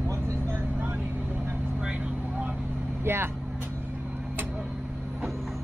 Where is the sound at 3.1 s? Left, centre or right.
Right.